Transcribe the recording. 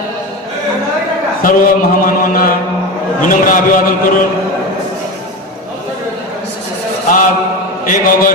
सर्व महामानवांना विनम्र अभिवादन करून आज 1 ऑगस्ट.